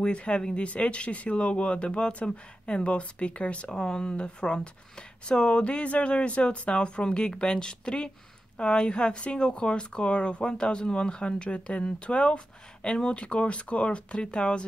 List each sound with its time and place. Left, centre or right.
0.0 s speech: left
3.7 s speech: centre